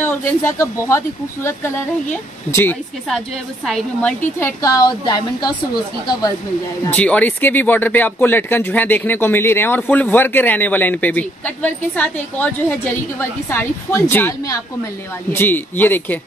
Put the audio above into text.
Organza का बहुत ही खूबसूरत कलर है ये जी। और इसके साथ जो है वो साइड में मल्टी थ्रेड का और डायमंड का और स्वारोवस्की का वर्क मिल जाएगा जी। और इसके भी बॉर्डर पे आपको लटकन जो है देखने को मिल ही रहे हैं और फुल वर्क रहने वाले हैं इन पे भी। कट वर्क के साथ एक और जो है जरी के वर्क की साड़ी फुल जाल में आपको मिलने वाली है जी। ये देखिए।